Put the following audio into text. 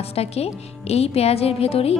মাছটাকে এই পেঁয়াজের ভেতরেই।